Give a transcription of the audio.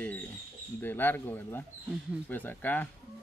De largo, ¿verdad? Pues acá.